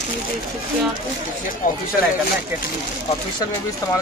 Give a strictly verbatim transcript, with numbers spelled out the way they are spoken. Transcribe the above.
ये देख सकते हो आप। इसे ऑफिशियल में भी ऑफिशियल आइटम है, केतली। ऑफिशियल में भी इस्तेमाल।